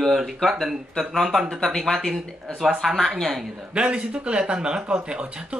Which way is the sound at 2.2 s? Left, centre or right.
Centre.